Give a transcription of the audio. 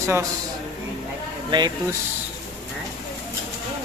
Sauce, lettuce.